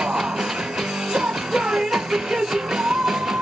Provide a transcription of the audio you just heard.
Just dirty executioner.